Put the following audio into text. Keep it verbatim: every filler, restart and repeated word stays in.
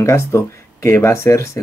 Gasto, que va a ser.